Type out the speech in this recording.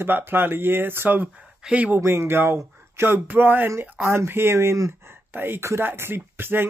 Back player of the year, so he will be in goal. Joe Bryan, I'm hearing that he could actually